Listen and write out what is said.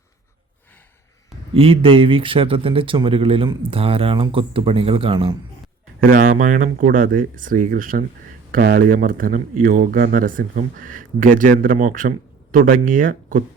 ഈ ദേവീക്ഷേത്രത്തിന്റെ ചുമരുകളിലും ധാരാളം കൊത്തുപണികൾ കാണാം. രാമായണം കൂടാതെ ശ്രീകൃഷ്ണൻ, കാളിയമർദ്ദനം, യോഗ നരസിംഹം, ഗജേന്ദ്രമോക്ഷം തുടങ്ങിയ.